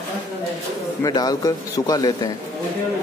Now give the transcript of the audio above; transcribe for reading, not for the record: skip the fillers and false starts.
में डालकर सुखा लेते हैं।